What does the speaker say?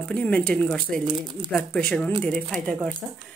पनि मेन्टेन गर्छ। यसले ब्लड प्रेसरमा पनि धेरै फाइदा गर्छ।